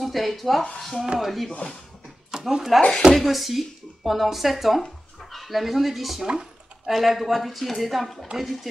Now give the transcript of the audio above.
Territoire sont libres. Donc là, je négocie pendant 7 ans la maison d'édition. Elle a le droit d'éditer.